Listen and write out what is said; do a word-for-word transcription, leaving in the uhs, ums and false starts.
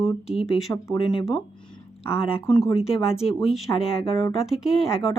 টিপ এইসব পরে নেব। আর এখন ঘড়িতে বাজে ওই সাড়ে এগারোটা থেকে এগারোটা।